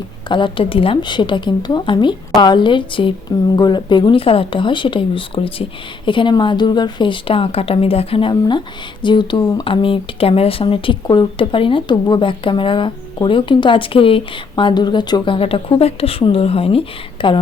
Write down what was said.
কালারটা দিলাম সেটা কিন্তু আমি পার্লের যে বেগুনি কালারটা হয় সেটা ইউজ করেছি। এখানে মা দুর্গার ফেসটা আঁকাটা আমি দেখালাম না, যেহেতু আমি ক্যামেরার সামনে ঠিক করে উঠতে পারি না, তবুও ব্যাক ক্যামেরা করেও কিন্তু আজকের এই মা দুর্গার চোখ আঁকাটা খুব একটা সুন্দর হয়নি, কারণ।